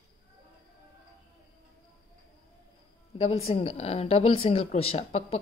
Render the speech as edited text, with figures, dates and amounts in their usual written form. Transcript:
Double single crochet ಪಕ್ಕ.